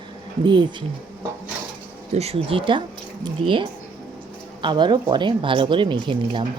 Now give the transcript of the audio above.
দিয়েছি। তো সুজিটা দিয়ে আবারও পরে ভালো করে মেখে নিলাম।